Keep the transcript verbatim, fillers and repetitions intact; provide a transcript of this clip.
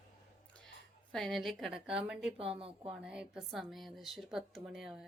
Finally കിടക്കാൻ വേണ്ടി പോകാൻ നോക്കുവാണ്. ഇപ്പം സമയം ഏകദേശം ഒരു പത്ത് മണിയാവാ.